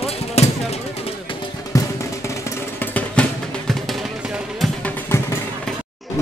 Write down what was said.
তোমরা শেয়ার করে তোমরা দেখো। শেয়ার করে।